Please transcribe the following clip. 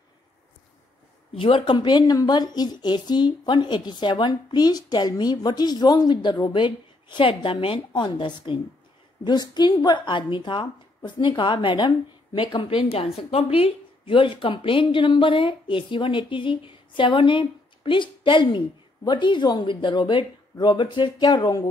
Your complaint number is AC 187. Please tell me what is wrong with the robot, said the man on the screen. जो screen पर आदमी था उसने कहा, madam मैं complain जान सकता हूँ please? Your complaint जो नंबर है AC 187 है, please tell me what is wrong with the robot. Robot से क्या रॉन्ग।